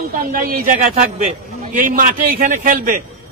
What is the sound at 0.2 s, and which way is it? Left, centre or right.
A man's voice, right.